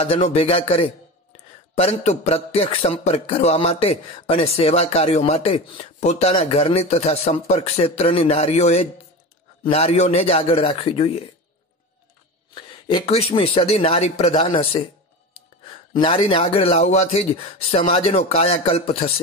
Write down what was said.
સાધનો ભેગા કરે, પરંતુ પ્રત્યક્ષ સંપર્ક કરવા માટે અને સેવા કાર્યો માટે પોતાના ઘરની તથા સંપર્ક ક્ષેત્રની નારીઓને જ આગળ રાખવી જોઈએ. 21મી સદી નારી પ્રધાન હશે. નારીને આગળ લાવવાથી જ સમાજનો કાયાકલ્પ થશે.